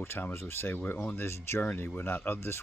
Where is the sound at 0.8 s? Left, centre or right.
Left.